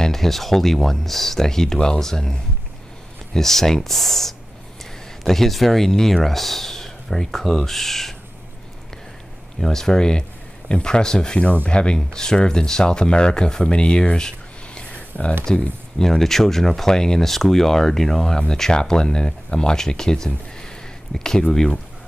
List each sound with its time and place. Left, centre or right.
0.0 s speech: centre
3.3 s speech: centre
9.6 s speech: centre; by 15.3 s left
16.0 s speech: centre